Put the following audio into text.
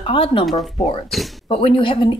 odd number of boards. But when you have an